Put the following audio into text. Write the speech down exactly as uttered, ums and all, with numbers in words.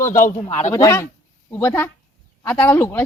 તો જાઉં છું મારે કોઈ ઉભો થા, નહીં. ઉભો થા. આ તારા લુગડા.